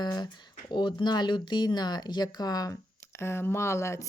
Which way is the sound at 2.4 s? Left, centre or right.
Left.